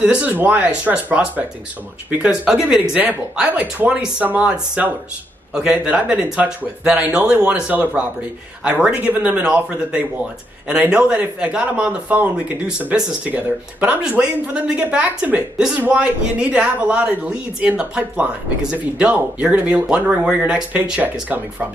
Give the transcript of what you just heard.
This is why I stress prospecting so much, because I'll give you an example. I have like 20 some odd sellers, okay, that I've been in touch with, that I know they want to sell their property. I've already given them an offer that they want, and I know that if I got them on the phone, we can do some business together, but I'm just waiting for them to get back to me. This is why you need to have a lot of leads in the pipeline, because if you don't, you're going to be wondering where your next paycheck is coming from.